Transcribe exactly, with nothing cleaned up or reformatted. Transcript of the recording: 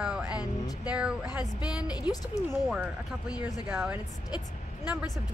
And mm-hmm. there has been, it used to be more a couple years ago, and it's it's numbers have